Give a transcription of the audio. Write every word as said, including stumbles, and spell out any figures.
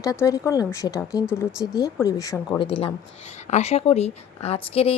তৈরি করলাম সেটাও কিন্তু লুচি দিয়ে পরিবেশন করে দিলাম। আশা করি আজকের এই।